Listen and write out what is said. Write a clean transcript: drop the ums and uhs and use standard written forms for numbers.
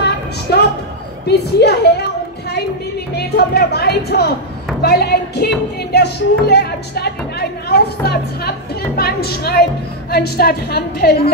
Stopp, bis hierher und kein Millimeter mehr weiter, weil ein Kind in der Schule anstatt in einen Aufsatz Hampelmann schreibt, anstatt Hampelmann.